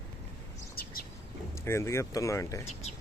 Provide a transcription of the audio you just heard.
నేను ఎందుకు చెప్తున్నా అంటే,